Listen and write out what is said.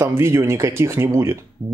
Там видео никаких не будет.